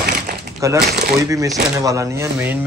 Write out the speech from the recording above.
Colour कोई भी miss करने वाला नहीं है। मेन।